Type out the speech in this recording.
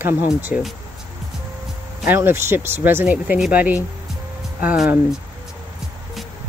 Come home to. I don't know if ships resonate with anybody.